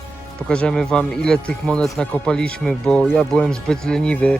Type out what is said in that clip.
Pokażemy wam, ile tych monet nakopaliśmy, bo ja byłem zbyt leniwy.